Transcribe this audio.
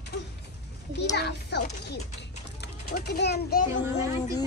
These are so cute. Look at them. They look.